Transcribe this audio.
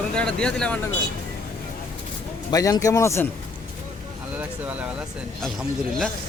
দিয়ে দিলাম। ভাইজান কেমন আছেন? ভালো লাগছে, ভালো ভালো আছেন? আলহামদুলিল্লাহ।